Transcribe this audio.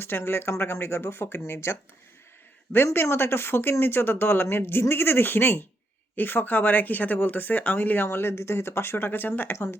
স্ট্যান্ডে কামড়া কামড়ি করবো, ফকির নির্যাত। বিএনপির মতো একটা ফকির নিচোদা দল আমি আর জিন্দিগিতে দেখি নাই। এই ফকা আবার একই সাথে বলতেছে আওয়ামী লীগ আমলে দিতে হইতো 500 টাকা চান্দা, এখন।